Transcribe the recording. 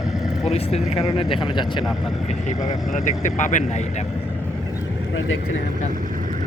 পরিস্থিতির কারণে দেখানো যাচ্ছে না আপনাদেরকে, সেইভাবে আপনারা দেখতে পাবেন না এটা। আপনারা দেখছেন এখানকার।